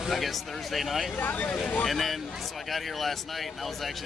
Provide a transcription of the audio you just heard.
I guess Thursday night. And then, so I got here last night, and I was actually